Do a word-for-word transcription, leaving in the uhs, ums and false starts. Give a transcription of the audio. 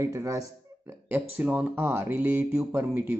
Write it as epsilon R, relative permittivity.